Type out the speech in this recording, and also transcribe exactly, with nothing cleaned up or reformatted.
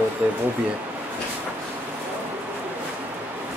होते हैं वो भी है।